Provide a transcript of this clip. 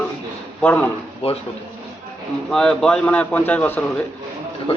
বর্মন। বয়স কত? বয়স মানে 50 বছর হবে।